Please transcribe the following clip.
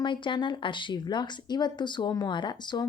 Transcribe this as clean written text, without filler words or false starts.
My channel Arshi vlogs. ಇವತ್ತು ಸೋಮವಾರ.